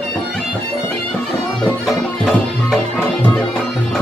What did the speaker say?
(no speech)